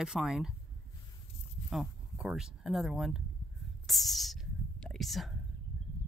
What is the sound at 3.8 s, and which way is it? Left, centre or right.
Whispering, centre.